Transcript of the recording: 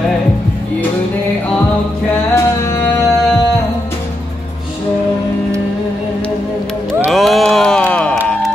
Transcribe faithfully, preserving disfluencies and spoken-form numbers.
อยู่ในอ้อมแขน ฉัน โอ้